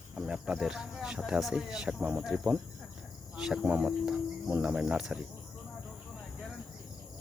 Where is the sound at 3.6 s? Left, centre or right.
Centre.